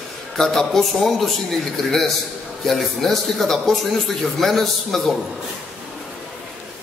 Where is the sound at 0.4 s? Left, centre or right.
Centre.